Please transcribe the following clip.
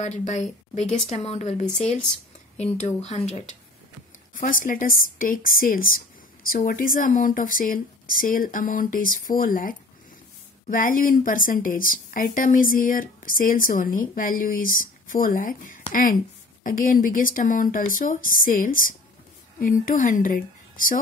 Divided by biggest amount will be sales into 100. First let us take sales. So what is the amount of sale? Sale amount is 4 lakh. Value in percentage. Item is here sales only. Value is 4 lakh. And again biggest amount also sales into 100. So